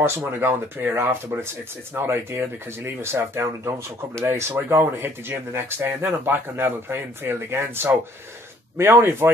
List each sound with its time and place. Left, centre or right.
0.4 s speech: right